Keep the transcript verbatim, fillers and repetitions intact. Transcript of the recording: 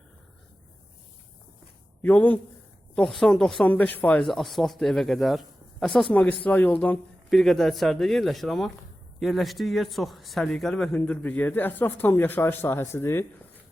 Yolun doxsan doxsan beş faizi asfaltdır evə qədər. Əsas magistral yoldan bir qədər içəridə yerləşir, amma yerləşdiyi yer çox səliqəli və hündür bir yerdir. Ətraf tam yaşayış sahəsidir.